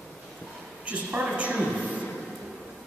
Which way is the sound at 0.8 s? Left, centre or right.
Right.